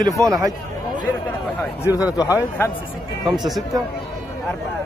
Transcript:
تليفون يا حاج؟ 031 031 56 56. 4.